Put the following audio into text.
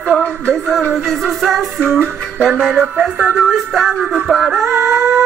10 anos de sucesso, é a melhor festa do estado do Pará.